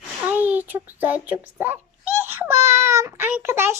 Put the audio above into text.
Ay çok güzel, çok güzel. Merhaba arkadaşlar.